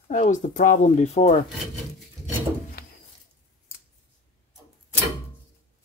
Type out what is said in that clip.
That was the problem before.